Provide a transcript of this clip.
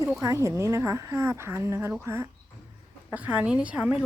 ที่ลูกค้าเห็นนี้นะคะ5,000นะคะ ลูกค้า ราคานี้นิชาไม่